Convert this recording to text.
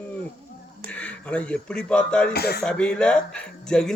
ஆனா எப்படி பார்த்தாலும் இந்த சபையில ஜெகனி.